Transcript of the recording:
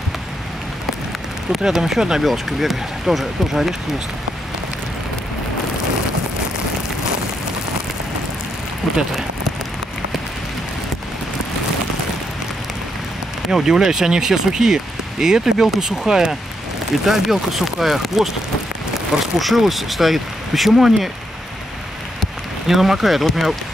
Тут рядом еще одна белочка бегает. Тоже орешки ест. Вот это. Я удивляюсь, они все сухие. И эта белка сухая, и та белка сухая. Хвост распушилась, стоит. Почему они не намокают? Вот у меня.